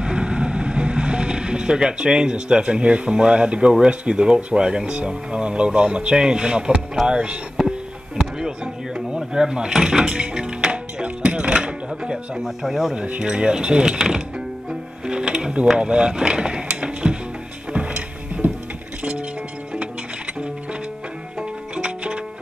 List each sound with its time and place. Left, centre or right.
0.0 s boat: centre
3.8 s speech: centre
8.4 s a sound: centre
12.4 s speech: centre
12.9 s speech: right
13.9 s speech: centre
14.7 s music: centre
15.8 s speech: centre
16.8 s music: centre
21.4 s music: right